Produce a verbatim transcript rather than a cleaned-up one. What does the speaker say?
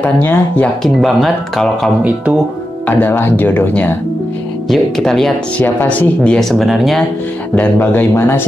Yakin banget kalau kamu itu adalah jodohnya. Yuk kita lihat siapa sih dia sebenarnya dan bagaimana sih.